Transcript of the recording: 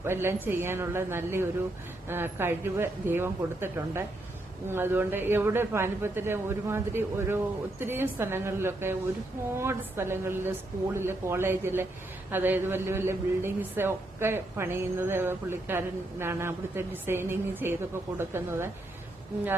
എല്ലാം ചെയ്യാനുള്ള നല്ലൊരു കഴിവ് ദൈവം കൊടുത്തിട്ടുണ്ട്. അതുകൊണ്ട് എവിടെ പാനിപ്പത്തിലെ ഒരുമാതിരി ഒത്തിരിയും സ്ഥലങ്ങളിലൊക്കെ ഒരുപാട് സ്ഥലങ്ങളിൽ സ്കൂളിൽ, കോളേജിൽ, അതായത് വലിയ വലിയ ബിൽഡിങ്സ് ഒക്കെ പണിയുന്നത് പുള്ളിക്കാരനാണ്. അവിടുത്തെ ഡിസൈനിങ് ചെയ്തൊക്കെ കൊടുക്കുന്നത്.